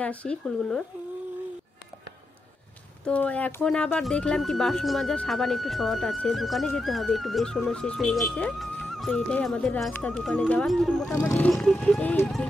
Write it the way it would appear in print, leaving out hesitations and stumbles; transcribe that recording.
আসি ফুলগুলো। তো এখন আবার দেখলাম কি বাসন মাজা সাবান একটু শর্ট আছে, দোকানে যেতে হবে, একটু বেসনও শেষ হয়ে গেছে। তো এটাই আমাদের রাস্তা দোকানে যাওয়ার। মোটামুটি এই।